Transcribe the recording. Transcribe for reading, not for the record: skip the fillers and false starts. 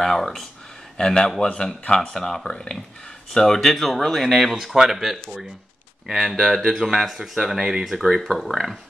Hours, and that wasn't constant operating. So digital really enables quite a bit for you, and DigitalMaster 780 is a great program.